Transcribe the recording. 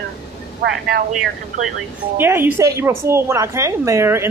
Right now we are completely full. Yeah, you said you were full when I came there, and